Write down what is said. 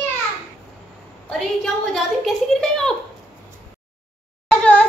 अरे क्या हुआ जादिम, कैसे गिर गए आप?